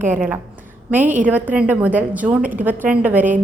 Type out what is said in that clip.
Keralam. May 22 മുതൽ June 22 വരെ.